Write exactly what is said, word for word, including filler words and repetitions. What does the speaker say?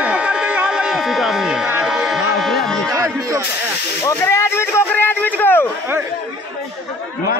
उसी का आदमी है। ओकरे आदमी को ओकरे आदमी को।